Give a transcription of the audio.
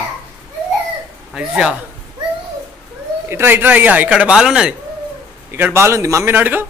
అయ్యా ఇట్రా ఇట్రా అయ్యా, ఇక్కడ బాల్ ఉన్నది, ఇక్కడ బాల్ ఉంది. మమ్మీని అడుగు.